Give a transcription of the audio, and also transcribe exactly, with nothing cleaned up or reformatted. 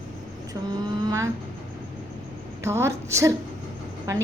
சும்மா டார்ச்சர். பண்ணி.